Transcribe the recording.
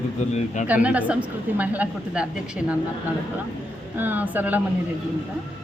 ಕನ್ನಡ ಸಂಸ್ಕೃತಿ ಮಹಿಳಾ ಕೂಟದ ಅಧ್ಯಕ್ಷೆ ನಾನು ಮಾತನಾಡೋದು, ಸರಳ ಮನಿರೆಡ್ಡಿ ಅಂತ.